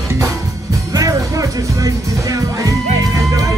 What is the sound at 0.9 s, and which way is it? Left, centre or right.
Music, right.